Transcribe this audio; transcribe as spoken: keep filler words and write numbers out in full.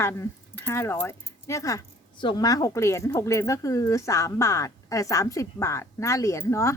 พันห้าร้อยเนี่ยค่ะ ส่งมาหกเหรียญหกเหรียญก็คือสามบาทเออสามสิบบาทหน้าเหรียญเนาะ